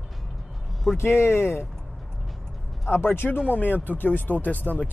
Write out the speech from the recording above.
Porque a partir do momento que eu estou testando aqui